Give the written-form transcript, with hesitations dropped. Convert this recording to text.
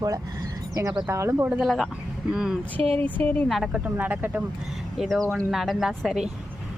போல். எங்கே பார்த்தாலும் போடுதலை தான். சரி சரி, நடக்கட்டும் நடக்கட்டும், ஏதோ ஒன்று நடந்தால் சரி.